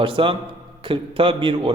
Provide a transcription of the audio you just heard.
40'ta 1.